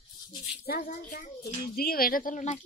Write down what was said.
যা যা যা, দিয়ে বেড়ে তোলো নাকি।